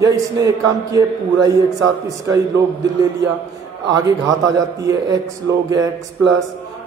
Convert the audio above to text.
या इसने एक काम किया, पूरा ही एक साथ इसका ही log ले लिया, आगे घात आ जाती है x log x plus।